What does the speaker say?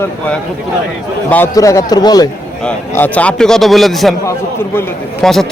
72 71 বলে। আচ্ছা, আপনি কত বলে দিচ্ছেন? 75।